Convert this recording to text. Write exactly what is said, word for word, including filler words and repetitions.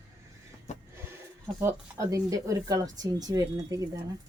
അപ്പോൾ അതിന്റെ ഒരു കളർ ചേഞ്ച് വരുന്നത് ഇതാണ്.